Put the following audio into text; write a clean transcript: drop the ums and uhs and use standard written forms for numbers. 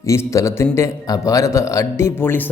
ഈ സ്ഥലത്തിന്റെ അപാരത അടിപൊളി.